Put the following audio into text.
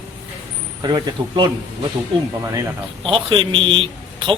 เขาเรียกว่าจะถูกปล้นหรือว่าถูกอุ้มประมาณนี้แหละครับ อ๋อเคยมีเขา